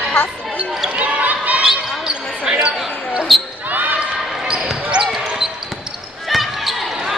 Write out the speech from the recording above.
Possibly. I don't want to mess up your video.